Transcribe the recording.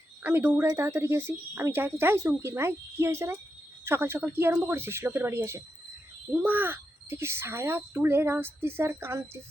আমি দৌড়াই তাড়াতাড়ি গেছি, আমি যাই যাই চুমকির ভাই কি হয়েছে রে, সকাল সকাল কি আরম্ভ করেছিস লোকের বাড়ি এসে? উমা দেখি ছায়া তুলে নাচতিছে আর কানতিছে।